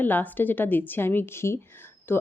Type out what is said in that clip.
লাস্টে যেটা দিচ্ছি আমি ঘি। তো।